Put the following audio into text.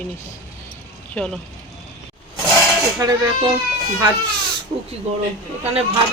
জিনিস। চলো, এখানে দেখো ভাত, ও কি গরম, এখানে ভাত।